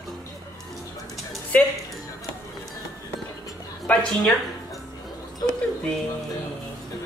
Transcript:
Sit. Patinha. Muito bem.